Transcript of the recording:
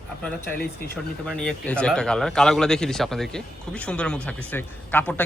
আপনারা চাইলে স্ক্রিনশট নিতে পারেন। এই একটি এই যে একটা কালার, কালারগুলো দেখিয়ে দিচ্ছি আপনাদেরকে, খুবই সুন্দরের মধ্যে থাকতেছে কাপড়টা।